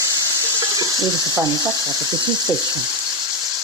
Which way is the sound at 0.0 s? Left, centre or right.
Right.